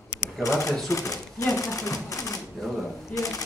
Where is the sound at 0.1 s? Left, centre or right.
Left.